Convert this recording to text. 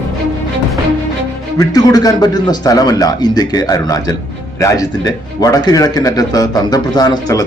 വിട്ടുകൊടുക്കാൻ പറ്റുന്ന സ്ഥലമല്ല ഇന്ത്യക്ക് അരുണാചൽ. രാജ്യത്തിന്റെ വടക്ക് കിഴക്കൻ അറ്റത്ത് തന്ത്രപ്രധാന സ്ഥലത്ത്.